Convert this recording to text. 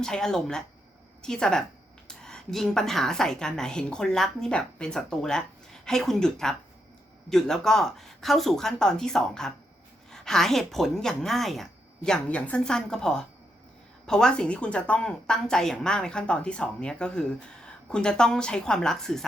ใช้อารมณ์แล้ว ที่จะแบบ ยิงปัญหาใส่กันนะเห็นคนรักนี่แบบเป็นศัตรูแล้ว ให้คุณหยุดครับ หยุดแล้วก็เข้าสู่ขั้นตอนที่2ครับ หาเหตุผลอย่างง่ายอ่ะอย่างสั้นๆก็พอ เพราะว่าสิ่งที่คุณจะต้องตั้งใจอย่างมากในขั้นตอนที่2เนี้ยก็คือ คุณจะต้องใช้ความรักสื่อสาร